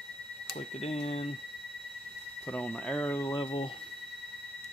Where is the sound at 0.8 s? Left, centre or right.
Left.